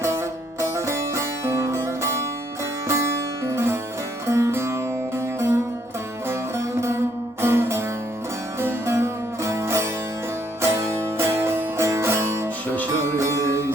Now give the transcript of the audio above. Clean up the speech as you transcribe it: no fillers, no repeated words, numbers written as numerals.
Şaşar.